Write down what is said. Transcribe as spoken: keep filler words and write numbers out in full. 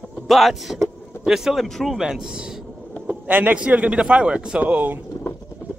But there's still improvements. And next year is gonna be the fireworks. So.